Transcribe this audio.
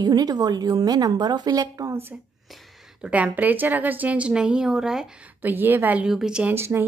Unit volume में number of electrons है। तो टेम्परेचर अगर चेंज नहीं हो रहा है तो ये वैल्यू भी चेंज नहीं।